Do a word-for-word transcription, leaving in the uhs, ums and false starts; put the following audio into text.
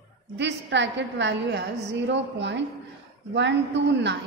This bracket value as zero point one two nine.